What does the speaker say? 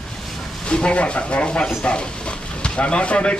你看我逐个拢发100无？来，马上欲。